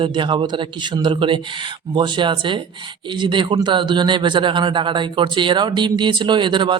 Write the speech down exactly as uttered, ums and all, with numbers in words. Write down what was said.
দেখাবো তারা কি সুন্দর করে বসে আছে। এই যে দেখুন, তারা দুজনে বেচারা এখানে ডাকাডাকি করছে। এরাও ডিম দিয়েছিল, এদের।